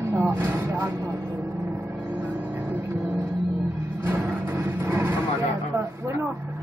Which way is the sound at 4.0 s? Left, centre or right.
Right.